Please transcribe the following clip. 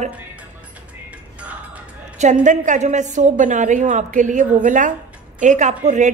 चंदन का जो मैं सोप बना रही हूँ आपके लिए वो वाला, एक आपको रेड।